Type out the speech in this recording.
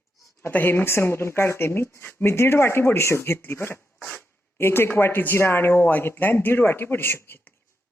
आता हे मिक्सरमधून काढते मी. मी 1.5 वाटी बडीशोप घेतली बरं. एक एक वाटी जिरा आणि ओवा घेतला आणि 1.5 वाटी बडीशोप घेतली.